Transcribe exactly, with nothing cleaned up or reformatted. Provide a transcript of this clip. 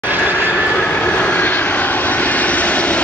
(no speech)